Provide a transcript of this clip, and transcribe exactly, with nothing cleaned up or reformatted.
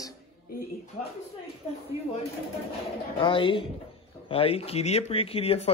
E, e cobre isso aí que tá frio hoje. Aí, aí queria porque queria fazer.